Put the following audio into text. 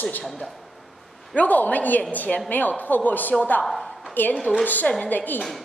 事成的。如果我们眼前没有透过修道、研读圣人的义理，